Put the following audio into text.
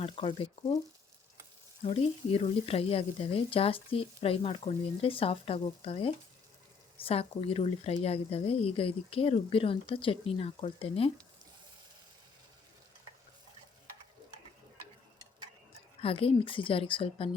ಮಾಡ್ಕೊಳ್ಬೇಕು. ನೋಡಿ, ಈರುಳ್ಳಿ ಫ್ರೈ ಆಗಿದ್ದಾವೆ. ಜಾಸ್ತಿ ಫ್ರೈ ಮಾಡ್ಕೊಂಡ್ವಿ ಅಂದರೆ ಸಾಫ್ಟಾಗಿ ಹೋಗ್ತವೆ. ಸಾಕು, ಈರುಳ್ಳಿ ಫ್ರೈ ಆಗಿದ್ದಾವೆ. ಈಗ ಇದಕ್ಕೆ ರುಬ್ಬಿರುವಂಥ ಚಟ್ನಿನ ಹಾಕ್ಕೊಳ್ತೇನೆ. ಹಾಗೆ ಮಿಕ್ಸಿ ಜಾರಿಗೆ ಸ್ವಲ್ಪ.